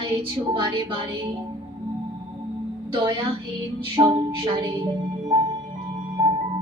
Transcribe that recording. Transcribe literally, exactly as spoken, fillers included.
এছো বারে বারে দয়াহীন সংসারে।